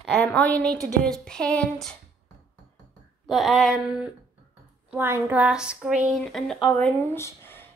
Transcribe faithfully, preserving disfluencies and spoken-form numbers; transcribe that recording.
Um, all you need to do is paint the um, wine glass green and orange.